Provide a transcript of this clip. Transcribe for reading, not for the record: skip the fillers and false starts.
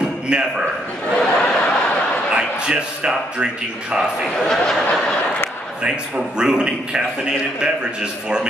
Never. I just stopped drinking coffee. Thanks for ruining caffeinated beverages for me.